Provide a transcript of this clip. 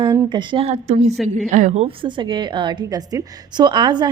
कसे आहात तुम्ही सगळे? I hope सगळे ठीक असतील. सो आज.